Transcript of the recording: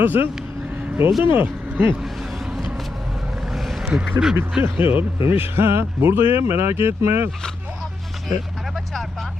Nasıl? Oldu mu? Hı. Bitti mi? Bitti. Yok, bitmemiş. Ha, buradayım, merak etme. O şey, araba çarpan.